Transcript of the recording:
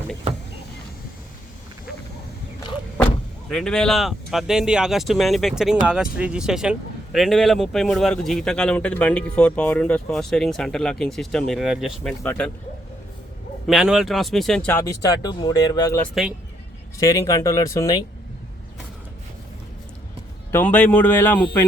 2018 August manufacturing, August registration, 2033 వరకు జీవితకాలం ఉంటుంది. బండికి four power windows, power steering, centre locking system, mirror adjustment button, manual transmission, చాబీ start, మూడు air బ్యాగులు వస్తాయి, స్టీరింగ్ కంట్రోలర్స్ ఉన్నాయి. 93,030.